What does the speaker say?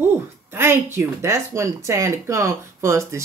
Ooh, thank you. That's when the time to come for us to